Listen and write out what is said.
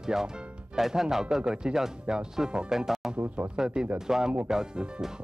标，来探讨各个绩效指标是否跟当初所设定的专案目标值符合。